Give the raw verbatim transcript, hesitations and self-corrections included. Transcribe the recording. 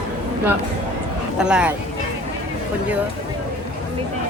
ตลาด คนเยอะ